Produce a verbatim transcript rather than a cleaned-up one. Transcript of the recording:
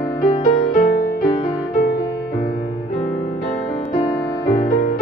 (no speech)